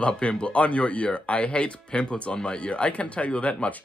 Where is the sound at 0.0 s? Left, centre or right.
Left.